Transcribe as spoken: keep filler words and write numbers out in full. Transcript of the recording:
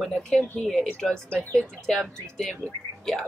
When I came here, it was my first time to stay with yeah.